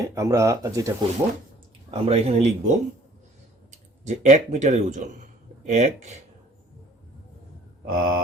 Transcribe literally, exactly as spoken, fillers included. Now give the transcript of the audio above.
আমরা যেটা করব, আমরা এখানে লিখব যে এক মিটারের ওজন, এক।